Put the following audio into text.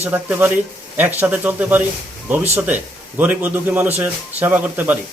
থাকতে পারি, একসাথে চলতে পারি, ভবিষ্যতে গরিব ও দুঃখী মানুষের সেবা করতে পারি।